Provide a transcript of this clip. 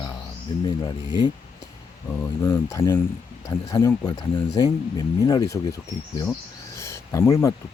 맴미나리. 이거는 산형과 다년생 맴미나리 속에 속해 있고요. 나물맛도.